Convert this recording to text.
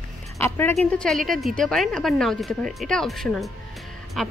আপনারা কিন্তু চাইলে এটা দিতে পারেন, আবার নাও দিতে পারেন, এটা অপশনাল।